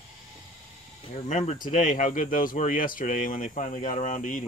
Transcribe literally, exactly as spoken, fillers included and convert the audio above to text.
I remembered today how good those were yesterday when they finally got around to eating.